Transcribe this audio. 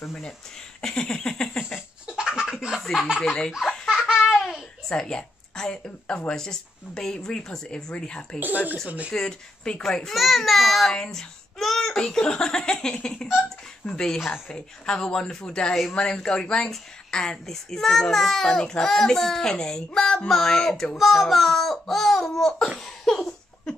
For a minute. Silly Billy. So yeah, otherwise just be really positive, really happy, focus on the good, be grateful, be kind, be kind, be happy. Have a wonderful day. My name's Goldie Banks, and this is the Wellness Bunny Club, and this is Penny, my daughter.